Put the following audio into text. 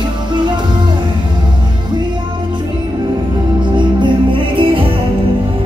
We are the dreamers. We make it happen.